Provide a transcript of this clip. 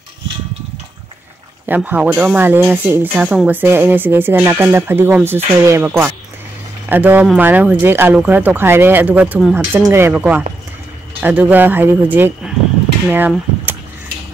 ꯌꯥꯝ ꯍꯥꯎꯒꯗꯕ ꯃꯥꯜꯂꯦ ꯉꯁꯤ ꯏꯂꯤꯁꯥ ꯊꯣꯡꯕꯁꯦ꯫ ꯑꯩꯅ ꯁꯤꯒꯩꯁꯤꯒ ꯅꯥꯀꯟꯗ ꯐꯗꯤꯒꯣꯝꯁꯨ ꯁꯣꯏꯔꯛꯑꯦꯕꯀꯣ꯫ ꯑꯗꯣ ꯃꯃꯥꯅ ꯍꯧꯖꯤꯛ ꯑꯥꯂꯨ ꯈꯔ ꯇꯣꯈꯥꯏꯔꯦ, ꯑꯗꯨꯒ ꯊꯨꯝ ꯍꯥꯞꯆꯤꯟꯈ꯭ꯔꯦꯕꯀꯣ꯫ ꯑꯗꯨꯒ ꯍꯥꯏꯗꯤ ꯍꯧꯖꯤꯛ ꯃꯌꯥꯝ꯫